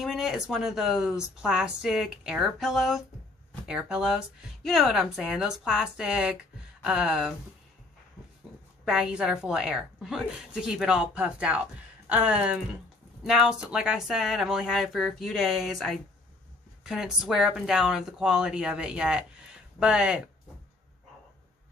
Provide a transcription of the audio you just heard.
In it is one of those plastic air pillows. You know what I'm saying? Those plastic baggies that are full of air to keep it all puffed out. Now, like I said, I've only had it for a few days. I couldn't swear up and down of the quality of it yet, but